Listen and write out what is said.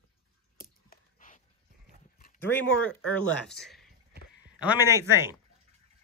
Three more are left. Eliminate Zane.